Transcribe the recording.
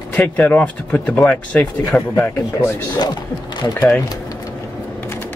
Take that off to put the black safety cover back in place. Okay.